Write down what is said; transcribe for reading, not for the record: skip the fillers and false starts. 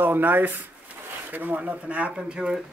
All nice. We don't want nothing to happen to it.